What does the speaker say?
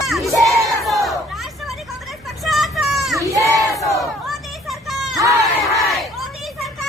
राष्ट्रवादी काँग्रेस पक्षाचा, मोदी सरकार, मोदी सरकार.